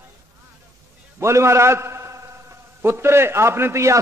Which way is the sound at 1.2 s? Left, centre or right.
Right.